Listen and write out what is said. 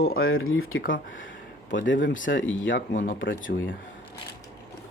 Аерліфтика. Подивимося, як воно працює.